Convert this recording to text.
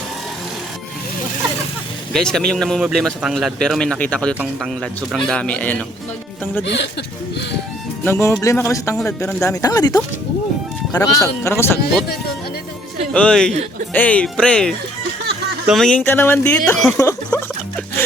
Guys, kami yung namumroblema sa tanglad, pero may nakita ko dito ang tanglad. Sobrang dami. Ayan oh. Tanglad oh. Nagmumroblema kami sa tanglad pero ang dami. Tanglad dito? Kara ko sagbot. Oy, hey, pre. Tumingin ka naman dito.